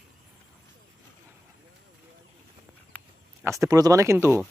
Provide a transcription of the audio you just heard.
আস্তে পুরো যাবে না কিন্তু।